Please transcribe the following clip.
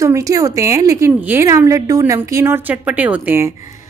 तो मीठे होते हैं, लेकिन ये राम लड्डू नमकीन और चटपटे होते हैं।